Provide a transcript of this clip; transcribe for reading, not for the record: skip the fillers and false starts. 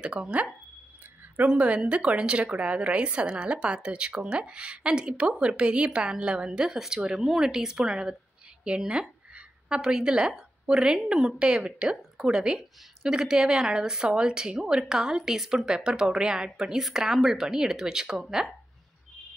சேர்த்துக்கோங்க. ரொம்ப வந்து குழஞ்சிடக்கூடாது ரைஸ், அதனால் பார்த்து வச்சுக்கோங்க. அண்ட் இப்போது ஒரு பெரிய பேனில் வந்து ஃபஸ்ட்டு ஒரு 3 டீஸ்பூன் அளவு எண்ணெய், அப்புறம் இதில் ஒரு 2 முட்டையை விட்டு கூடவே இதுக்கு தேவையான அளவு சால்ட்டையும் ஒரு 1/4 டீஸ்பூன் பெப்பர் பவுடரையும் ஆட் பண்ணி ஸ்க்ராம்பிள் பண்ணி எடுத்து வச்சுக்கோங்க.